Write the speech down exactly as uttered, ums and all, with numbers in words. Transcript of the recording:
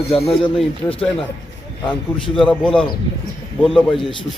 ज्यांना ज्यांना इंटरेस्ट आहे ना, अंकुरशी जरा बोला, बोललं पाहिजे.